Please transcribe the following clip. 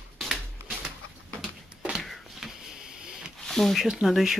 Ой, сейчас надо еще.